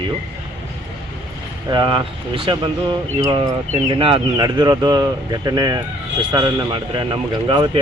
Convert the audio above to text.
ವಿಷಯ ಬಂದು ಇವತ್ತಿನ ದಿನ ಅದು ನಡೆದಿರೋದು ಘಟನೆ ವಿಸ್ತಾರಣೆ ಮಾಡಿದ್ರೆ ನಮ್ಮ ಗಂಗಾವತಿ.